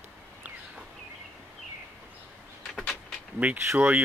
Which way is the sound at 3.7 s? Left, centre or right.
Right.